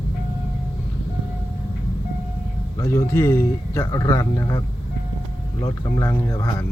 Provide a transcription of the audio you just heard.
เราอยู่ที่จรัญนะครับ รถกำลังจะผ่าน